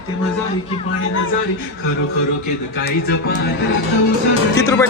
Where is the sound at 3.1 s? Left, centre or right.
Left.